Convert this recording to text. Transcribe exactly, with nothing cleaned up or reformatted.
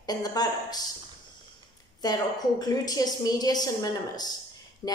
In the buttocks that are called gluteus medius and minimus.